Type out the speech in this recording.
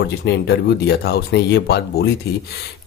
और जिसने इंटरव्यू दिया था उसने ये बात बोली थी।